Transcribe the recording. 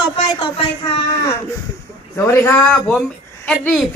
ต่อไปต่อไปค่ะ สวัสดีครับผมเอ็ดดี้